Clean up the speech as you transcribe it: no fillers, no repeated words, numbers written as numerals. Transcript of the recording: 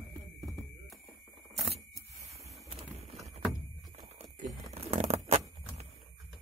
Oke.